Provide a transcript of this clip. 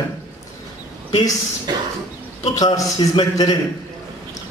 Biz bu tarz hizmetlerin